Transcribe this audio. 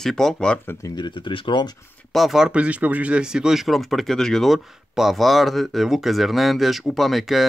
Principal, claro, portanto tem direito a 3 cromos. Pavard, pois isto pelos vistos deve ser 2 cromos para cada jogador. Pavard, Lucas Hernández, Upamecano.